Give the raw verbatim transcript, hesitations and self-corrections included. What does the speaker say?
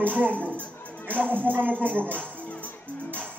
Mukongo. Ngenda kufuuka Mukongo kati.